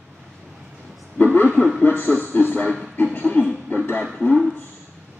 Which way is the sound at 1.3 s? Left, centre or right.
Left.